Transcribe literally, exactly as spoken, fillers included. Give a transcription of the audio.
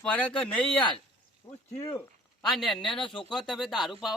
પડે કે નહીં યાર? શું થયું? આ નેનો છોકરો તમે દારૂ પાવ.